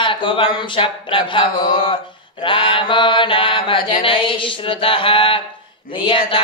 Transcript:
कुवंशप्रभवो रामो नाम जनैः श्रुतः। नियता।